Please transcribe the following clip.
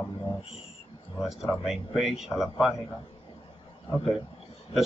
Nuestra main page a la página. Ok.